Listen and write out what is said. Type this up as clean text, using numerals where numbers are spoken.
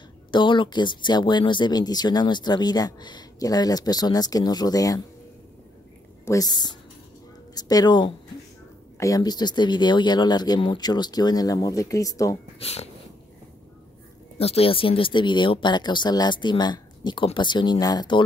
Todo lo que sea bueno es de bendición a nuestra vida y a la de las personas que nos rodean. Pues espero hayan visto este video, ya lo alargué mucho, los quiero en el amor de Cristo. No estoy haciendo este video para causar lástima, ni compasión, ni nada. Todo